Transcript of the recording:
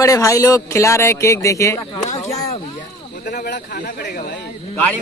बड़े भाई लोग खिला रहे केक, देखिए। उतना बड़ा खाना पड़ेगा भाई। गाड़ी।